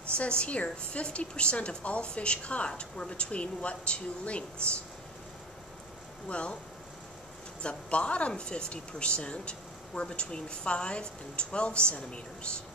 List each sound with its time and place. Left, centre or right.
0.1 s a woman's voice: left
6.2 s speech: left
7.6 s speech: left